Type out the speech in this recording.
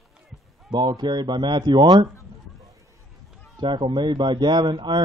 Ball carried by Matthew Arndt. Tackle made by Gavin Iron.